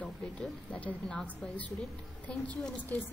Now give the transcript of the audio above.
Operator, that has been asked by a student. Thank you and stay safe.